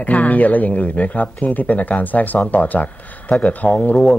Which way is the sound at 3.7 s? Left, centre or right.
Left.